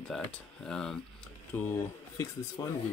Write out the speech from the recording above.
That to fix this phone, we